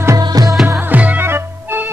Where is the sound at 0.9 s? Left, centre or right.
Right.